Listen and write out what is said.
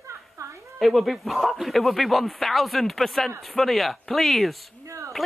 It would be 1,000% funnier. Please. No.